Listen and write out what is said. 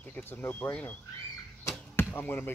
I think it's a no-brainer. I'm going to make